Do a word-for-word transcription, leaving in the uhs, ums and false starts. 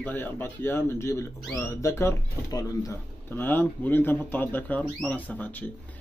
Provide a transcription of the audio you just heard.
هي أربعة أيام بنجيب الذكر نحطه على الأنثى، تمام، والأنثى نحطها على الذكر، ما راح نستفاد شيء.